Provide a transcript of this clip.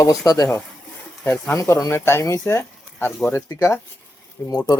অবস্থা দেহ, হ্যাঁ স্নান করণের টাইম হইছে, আর ঘরের থেকে মোটর।